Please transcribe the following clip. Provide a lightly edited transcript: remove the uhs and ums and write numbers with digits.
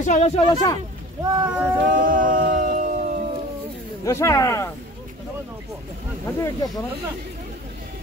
Yasha, yasha, yasha. Yasha.